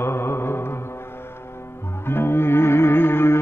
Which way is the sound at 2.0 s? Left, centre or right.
Left.